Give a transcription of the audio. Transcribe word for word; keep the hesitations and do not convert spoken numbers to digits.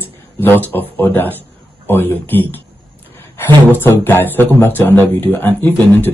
Lots of orders on your gig. Hey, what's up guys, welcome back to another video, and if you're new to